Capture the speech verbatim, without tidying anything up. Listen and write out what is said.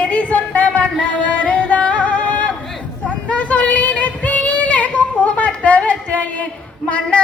சொன்ன மன்னவருதான். சொந்த சொல்லி நெத்தியிலே குங்குமத்தை வச்சையே மன்ன.